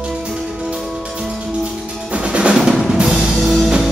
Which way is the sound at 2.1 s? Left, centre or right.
Right.